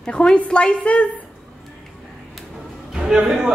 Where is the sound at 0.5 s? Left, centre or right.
Left.